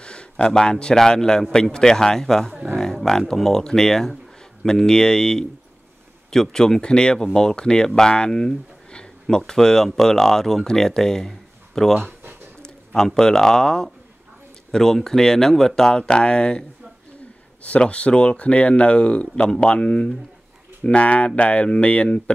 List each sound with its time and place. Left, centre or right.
0.0 s speech: centre
8.9 s a sound: centre
9.4 s speech: centre
17.6 s speech: left